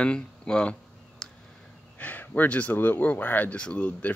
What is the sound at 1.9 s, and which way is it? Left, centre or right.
Speech, left.